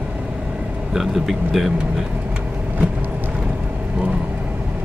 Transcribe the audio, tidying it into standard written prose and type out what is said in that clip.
Yeah, there's a big dam there. Wow.